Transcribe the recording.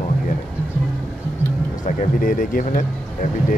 Gonna get it. It's like every day they're giving it, every day.